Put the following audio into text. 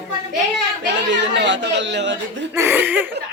પેલા બે જણને વાતો કરી લેવા દીધું.